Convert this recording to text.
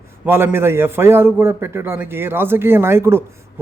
వాళ్ళ మీద ఎఫ్ఐఆర్ కూడా పెట్టడానికి ఏ రాజకీయ నాయకుడు.